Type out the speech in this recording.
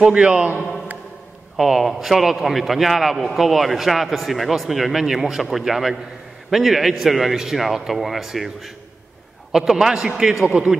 Fogja a sarat, amit a nyálából kavar, és ráteszi, meg azt mondja, hogy menjél, mosakodjál meg. Mennyire egyszerűen is csinálhatta volna ezt Jézus. A másik két vakot úgy